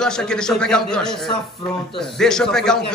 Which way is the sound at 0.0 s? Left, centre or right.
Centre.